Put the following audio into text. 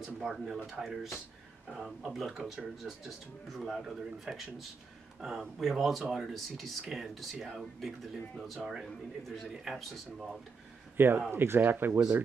Some Bartonella titers, a blood culture, just to rule out other infections. We have also ordered a CT scan to see how big the lymph nodes are and if there's any abscess involved. Yeah, exactly. Whether